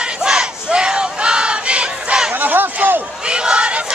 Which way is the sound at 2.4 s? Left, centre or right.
Right.